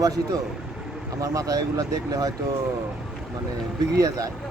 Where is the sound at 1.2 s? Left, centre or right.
Right.